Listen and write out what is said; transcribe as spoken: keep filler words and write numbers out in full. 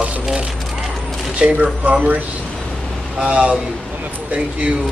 Possible. The Chamber of Commerce. Um, thank you.